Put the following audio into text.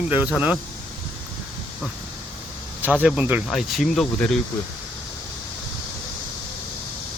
이 차는 자제분들, 아니 짐도 그대로 있고요.